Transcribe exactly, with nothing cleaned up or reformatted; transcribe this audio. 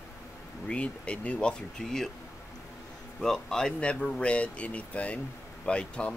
Read a new author to you. Well, I've never read anything by Thomas.